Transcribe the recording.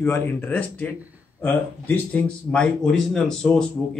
You are interested, these things, my original source book.